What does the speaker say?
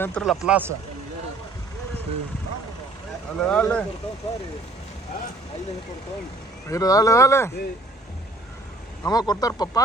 Dentro de la plaza. Sí. Dale, dale. Mira, dale, dale. Vamos a cortar papaya.